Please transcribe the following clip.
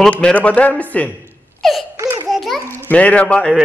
Bulut merhaba der misin? Merhaba. Merhaba, evet.